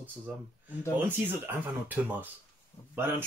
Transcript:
Zusammen. Bei uns hieß es einfach nur Timmers. War dann